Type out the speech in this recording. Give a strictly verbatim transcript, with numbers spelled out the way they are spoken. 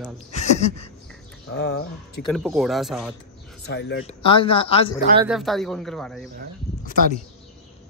हाँ, चिकन पकौड़ा साथ सैलड। आज ना, आज आज अफ्तारी कौन करवा रहा है ये? अफ्तारी।